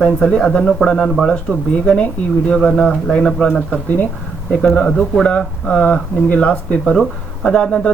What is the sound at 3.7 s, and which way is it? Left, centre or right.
Speech, left.